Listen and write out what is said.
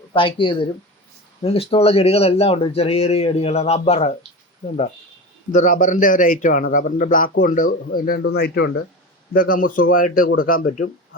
Pack ചെയ്ത് തരും. നിങ്ങൾക്ക് ഇഷ്ടമുള്ള ചെടികളെല്ലാം ഉണ്ട്. ചെറിയ ചെറിയ ചെടികൾ, റബ്ബർ ഇതുണ്ടോ, ഇത് റബ്ബറിന്റെ ഒരു ഐറ്റമാണ്. റബ്ബറിന്റെ ബ്ലാക്കും ഉണ്ട്, 2-3 ഐറ്റം ഉണ്ട്. ഇതൊക്കെ നമുക്ക് സുഖമായിട്ട് കൊടുക്കാൻ പറ്റും.